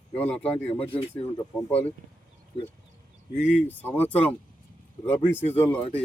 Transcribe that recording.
ఏమైనా అట్లాంటి ఎమర్జెన్సీ ఉంటే పంపాలి. ఈ సంవత్సరం రబీ సీజన్లో అంటే.